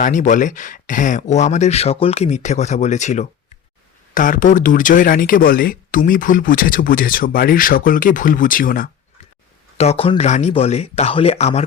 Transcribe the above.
রানী বলে, হ্যাঁ, ও আমাদের সকলকে মিথ্যে কথা বলেছিল। তারপর দুর্জয় রানীকে বলে, তুমি ভুল বুঝেছ বুঝেছ, বাড়ির সকলকে ভুল বুঝিও না। তখন রানী বলে, তাহলে আমার